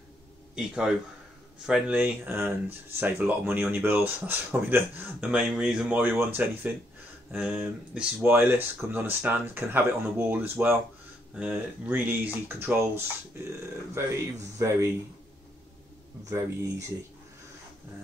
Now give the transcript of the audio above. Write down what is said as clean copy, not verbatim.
Eco-friendly and save a lot of money on your bills. That's probably the main reason why we want anything. This is wireless, comes on a stand, can have it on the wall as well. Really easy controls, very, very, very easy.